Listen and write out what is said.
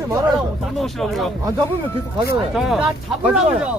손 놓으시라고요. 안 잡으면 계속 가잖아요. 자, 나 잡으려고 그러죠.